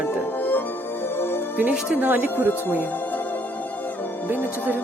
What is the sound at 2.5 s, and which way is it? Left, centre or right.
Speech, left.